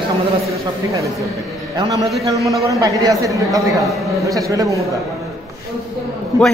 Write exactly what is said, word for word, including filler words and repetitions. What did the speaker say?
সামলাতে পারছি না, সব ঠিক খাইলেছি। এখন আমরা যদি খেলেন মনে করেন বাকি দিয়ে আছে তাড়াতাড়ি খাবো, শেষ হলে বোমতা।